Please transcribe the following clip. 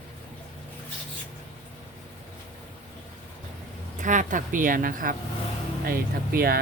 คาดถักเปียนะครับ ไอ้ถักเปีย